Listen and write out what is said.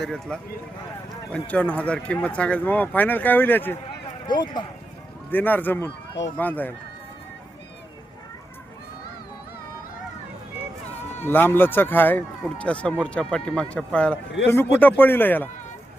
शर्यतला 55,000 किंमत सांगायची. मग फायनल काय होईल याचे? देऊत ना. देणार जमून बांधायला. लांब लचक आहे पुढच्या, समोरच्या, पाठीमागच्या पायाला. तुम्ही कुठं पळीला याला?